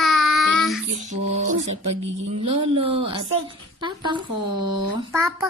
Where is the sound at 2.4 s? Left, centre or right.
Centre.